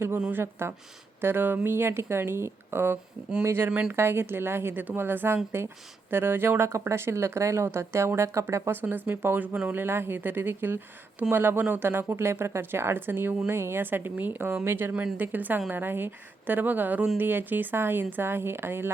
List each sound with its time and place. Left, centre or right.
0.3 s speech: right
3.7 s speech: centre
3.9 s speech: right
8.8 s speech: right